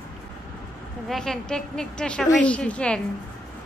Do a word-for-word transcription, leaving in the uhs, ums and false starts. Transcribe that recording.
দেখেন টেকনিকটা সবাই শিখেন।